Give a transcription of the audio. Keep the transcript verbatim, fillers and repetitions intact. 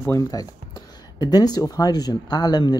point بتاعتها. ال density of hydrogen أعلى من.